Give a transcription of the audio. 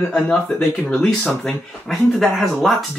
Enough that they can release something, and I think that that has a lot to